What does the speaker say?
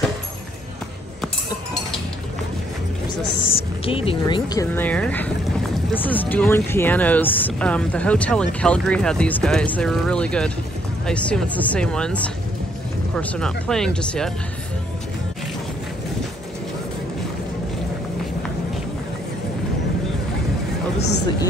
There's a skating rink in there. This is Dueling Pianos. The hotel in Calgary had these guys. They were really good. I assume it's the same ones. Of course, they're not playing just yet. Oh, this is the